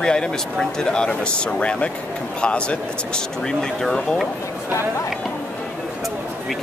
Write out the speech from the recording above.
Every item is printed out of a ceramic composite. It's extremely durable. We